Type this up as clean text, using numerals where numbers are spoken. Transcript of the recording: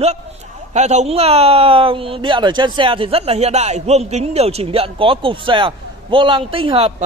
Nước. Hệ thống điện ở trên xe thì rất là hiện đại, gương kính điều chỉnh điện có cụp xè, vô lăng tích hợp.